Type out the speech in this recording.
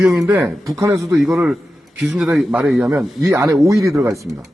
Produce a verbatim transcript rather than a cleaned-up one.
유형인데 북한에서도 이거를 기순자의 말에 의하면 이 안에 오일이 들어가 있습니다.